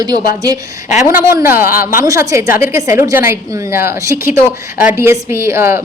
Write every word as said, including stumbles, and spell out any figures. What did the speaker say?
যদিও বা যে এমন এমন আহ, মানুষ আছে যাদেরকে স্যালুট জানাই, উম, আহ, শিক্ষিত ডিএসপি।